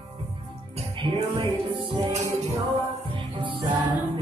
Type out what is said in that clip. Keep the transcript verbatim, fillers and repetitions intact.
Here lay the Savior inside.